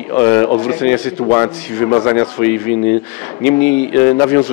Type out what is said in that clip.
Odwrócenia sytuacji, wymazania swojej winy. Niemniej nawiązuje.